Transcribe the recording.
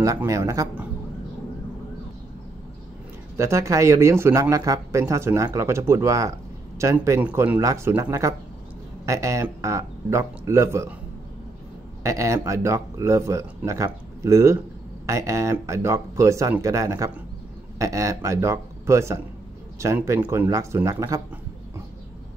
รักแมวนะครับ แต่ถ้าใครเลี้ยงสุนัขนะครับ เป็นทาสสุนัขเราก็จะพูดว่า ฉันเป็นคนรักสุนัขนะครับ I am a dog lover. I am a dog lover นะครับ หรือ I am a dog person ก็ได้นะครับ I am a dog person. ฉันเป็นคนรักสุนัขนะครับ